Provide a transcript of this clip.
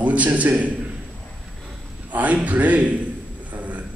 Sensei, I play.